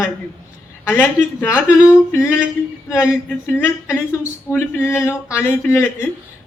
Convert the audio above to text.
అలాంటి దాతలు పిల్లలకి కనీసం స్కూల్ పిల్లలు, కాలేజీ పిల్లలకి.